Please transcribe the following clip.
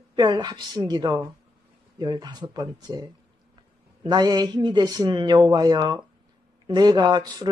특별 합심기도 15번째. 나의 힘이 되신 여호와여, 내가 주를